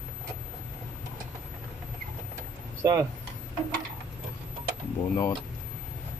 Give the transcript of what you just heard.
Sa. Bunot.